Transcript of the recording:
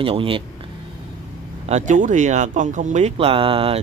Nhậu nhẹt. Chú thì con không biết là.